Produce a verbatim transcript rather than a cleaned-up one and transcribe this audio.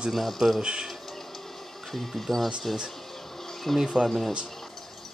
In that bush. Creepy bastard. Give me five minutes.